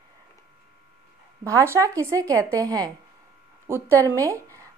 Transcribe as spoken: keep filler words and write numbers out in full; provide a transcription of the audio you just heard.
भाषा किसे कहते हैं? उत्तर में।